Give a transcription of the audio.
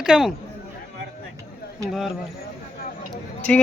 काय मग? बरं बरं, ठीक आहे.